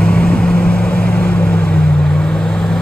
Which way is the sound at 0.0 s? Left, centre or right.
Left.